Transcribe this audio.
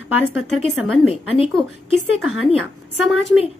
पारस पत्थर के संबंध में अनेकों किस्से कहानियां समाज में।